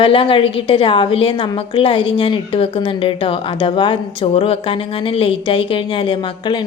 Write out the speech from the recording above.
എല്ലാം കഴുകിയിട്ട് രാവിലെ നമുക്കുള്ള അരി ഞാൻ ഇട്ട് വെക്കുന്നുണ്ട് കേട്ടോ. അഥവാ ചോറ് വെക്കാനെങ്ങാനും ലേറ്റായി കഴിഞ്ഞാൽ മക്കൾ